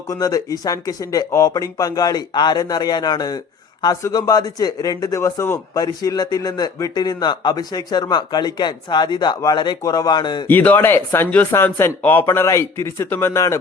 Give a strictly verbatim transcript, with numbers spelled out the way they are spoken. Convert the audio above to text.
നോക്കുന്നത് ഇഷാൻ കിഷന്റെ ഓപ്പണിംഗ് പങ്കാളി ആരെന്നറിയാനാണ്. അസുഖം ബാധിച്ച് രണ്ട് ദിവസവും പരിശീലനത്തിൽ നിന്ന് വിട്ടുനിന്ന അഭിഷേക് ശർമ്മ കളിക്കാൻ സാധ്യത വളരെ കുറവാണ്. ഇതോടെ സഞ്ജു സാംസൺ ഓപ്പണറായി തിരിച്ചെത്തുമെന്നാണ്.